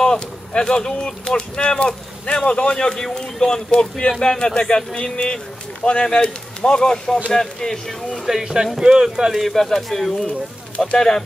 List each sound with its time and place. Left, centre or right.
0.0 s speech: centre
8.3 s speech: centre
9.3 s speech: centre